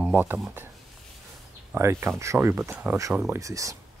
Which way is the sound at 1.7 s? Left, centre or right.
Right.